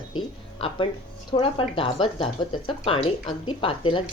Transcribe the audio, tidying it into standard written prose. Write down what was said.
आपण थोडाफार दाबत दाबत त्याचं पाणी अगदी पातेल्यात.